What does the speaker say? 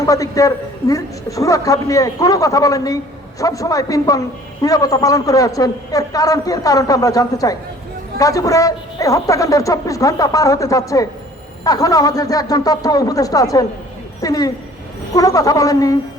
সাংবাদিকদের সুরক্ষা নিয়ে কোনো কথা বলেননি, সবসময় পিনপন নীরবতা পালন করে আসছেন। এর কারণ কি? এর কারণটা আমরা জানতে চাই। গাজীপুরে এই হত্যাকাণ্ডের 24 ঘন্টা পার হতে যাচ্ছে, এখনো আমাদের যে একজন তথ্য উপদেষ্টা আছেন তিনি কোনো কথা বলেননি।